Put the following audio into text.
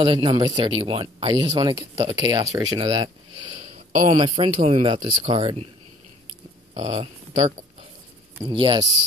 Another number 31. I just want to get the Chaos version of that. Oh, my friend told me about this card. Dark. Yes.